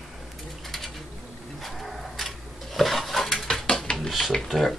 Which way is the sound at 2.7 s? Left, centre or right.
Centre.